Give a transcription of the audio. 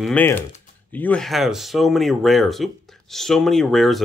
Man, you have so many rares. Oop, so many rares.